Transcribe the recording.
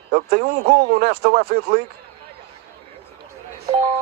Ele tem um golo nesta UEFA Youth League.